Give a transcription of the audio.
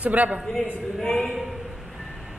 Seberapa? Ini segini.